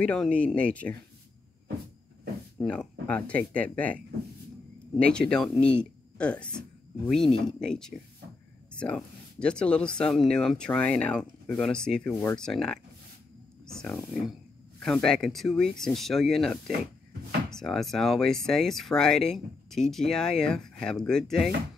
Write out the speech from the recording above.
We don't need nature. No, I take that back. Nature don't need us. We need nature. So just a little something new I'm trying out. We're going to see if it works or not. So come back in 2 weeks and show you an update. So as I always say, it's Friday, TGIF. Have a good day.